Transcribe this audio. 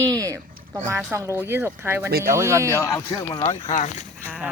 ประมาณ2 โลยี่สกไทยวันนี้ ปิดเอาไว้ก่อนเดี๋ยวเอาเชือกมาร้อยคาง ค่ะ